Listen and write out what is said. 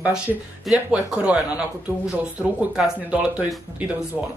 Baš je lijepo je krojeno, onako tu uža u struku i kasnije dole to ide u zvono.